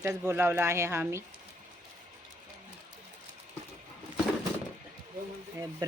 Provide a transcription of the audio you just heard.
बोलावला आहे हा मी.